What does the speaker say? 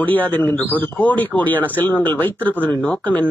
முடியாது என்கின்ற போது கோடி கோடியான செல்வங்கள் வைத்திருப்பதன் நோக்கம் என்ன?